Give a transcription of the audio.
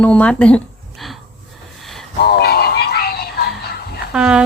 โนมัติ อ๋อ ค่ะ